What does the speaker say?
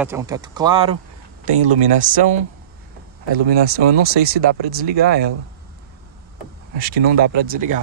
É um teto claro, tem iluminação. A iluminação eu não sei se dá pra desligar ela. Acho que não dá pra desligar.